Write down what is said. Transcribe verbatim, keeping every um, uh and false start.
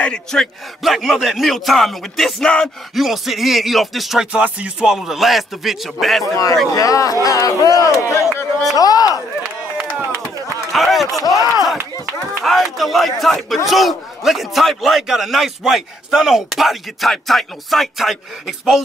Trick, black mother at mealtime, and with this nine, you gonna sit here and eat off this tray till I see you swallow the last of it, you bastard. Oh my God, bro. Talk. I ain't the light type. I ain't the light type, but you looking type light got a nice right. Stun the whole body get type tight, no sight type. Expose.